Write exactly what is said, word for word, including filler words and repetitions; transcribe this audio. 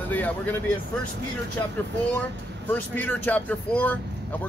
Hallelujah. We're going to be in First Peter chapter four. First Peter chapter four, and we're